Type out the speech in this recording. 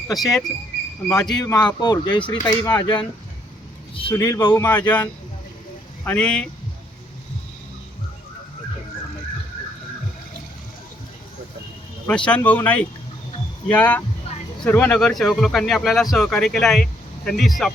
तसेच माजी महापौर जयश्रीताई महाजन, सुनील भाऊ महाजन आणि प्रशांत भाऊ नाईक या सर्व नगरसेवक लोकांनी आपल्याला सहकार्य केलं आहे. त्यांनी.